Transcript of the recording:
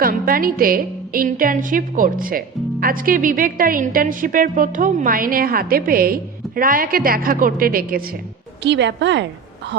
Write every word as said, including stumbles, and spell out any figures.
কোম্পানিতে ইন্টার্নশিপ করছে। আজকে বিবেক তার ইন্টার্নশিপের প্রথম মাইনে হাতে পেয়েই রায়াকে দেখা করতে ডেকেছে। কি ব্যাপার?